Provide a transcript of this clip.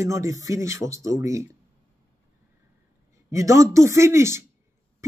No dey finish for story. You don't do finish.